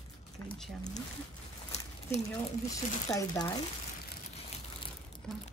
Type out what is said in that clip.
Cliente amiga. Tem um vestido tie-dye, tá?